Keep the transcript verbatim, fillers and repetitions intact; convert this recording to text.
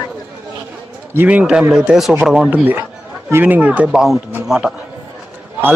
Evening టైంలో అయితే సూపర్గా ఉంటుంది. ఈవినింగ్ అయితే బాగుంటుంది అనమాట.